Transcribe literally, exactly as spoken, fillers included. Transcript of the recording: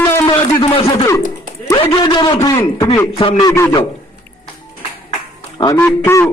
আমরা আছি তোমার সাথে, এগিয়ে যাবো তুই, তুমি সামনে এগিয়ে যাও। আমি একটু।